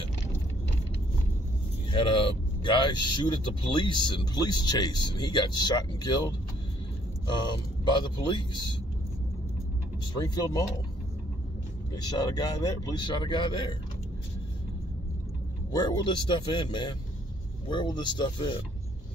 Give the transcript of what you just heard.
You had a guy shoot at the police in police chase, and he got shot and killed by the police. Springfield Mall. They shot a guy there. Police shot a guy there. Where will this stuff end, man? Where will this stuff end?